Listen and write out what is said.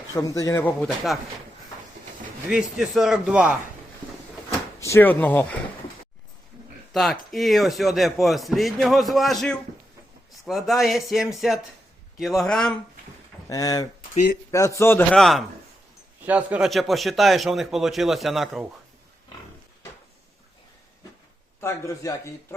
Щоб тоді не попутати. Так. 242. Ще одного. Так, і ось сюди посліднього зважив. Складає 70 кілограм 500 грам. Зараз, короче, посчитаю, що в них вийшло на круг. Так, друзяки,